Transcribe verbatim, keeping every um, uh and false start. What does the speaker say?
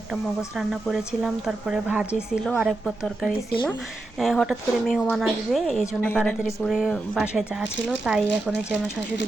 একটা মগজ রান্না করেছিলাম, তারপরে ভাজি ছিল, আরেক পদ তরকারি ছিল। হঠাৎ করে মেহমান আসবে এই জন্য তাড়াতাড়ি করে বাসায় যা ছিল তাই এখন এই যে আমার শাশুড়ি।